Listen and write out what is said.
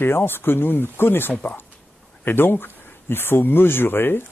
Échéance que nous ne connaissons pas. Et donc, il faut mesurer.